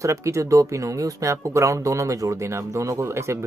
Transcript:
की जो दो पिन होंगी उसमें आपको ग्राउंड दोनों में जोड़ देना, दोनों को ऐसे।